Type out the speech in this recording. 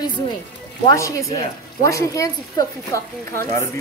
He's doing? Washing his hands. Wash your hands, you filthy fucking cunts. Gotta be.